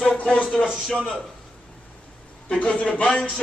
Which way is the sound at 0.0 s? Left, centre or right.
Left.